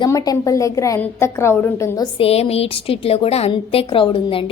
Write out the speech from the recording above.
Durgamma temple దగ్గర ఎంత crowd ఉంటుందో సేమ్ ఈట్ స్ట్రీట్లో కూడా అంతే క్రౌడ్ ఉందండి.